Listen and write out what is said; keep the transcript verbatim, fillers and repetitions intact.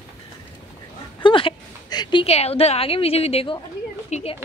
ठीक है, उधर आगे पीछे भी देखो, ठीक है।